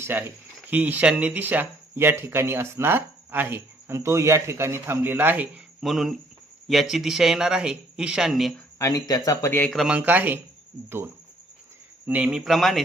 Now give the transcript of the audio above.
आहे. ही ईशान्य दिशा या ठिकाणी असणार आहे आणि तो या ठिकाणी थांबलेला आहे, म्हणून याची दिशा येणार आहे ईशान्य आणि त्याचा पर्याय क्रमांक आहे 2. नेहमीप्रमाणे.